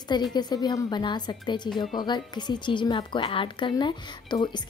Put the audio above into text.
इस तरीके से भी हम बना सकते हैं चीज़ों को। अगर किसी चीज़ में आपको ऐड करना है तो इसके।